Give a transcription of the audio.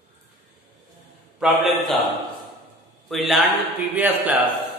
Problem sum. We learned in previous class.